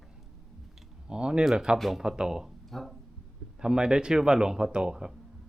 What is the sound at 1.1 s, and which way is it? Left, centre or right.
Speech, centre.